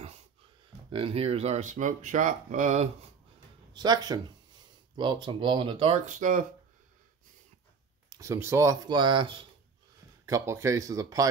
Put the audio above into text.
And here's our smoke shop section. Well, some glow-in-the-dark stuff, some soft glass, a couple of cases of